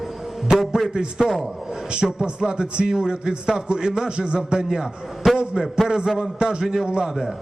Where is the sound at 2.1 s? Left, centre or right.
Right.